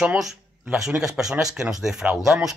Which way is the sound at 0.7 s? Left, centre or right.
Centre.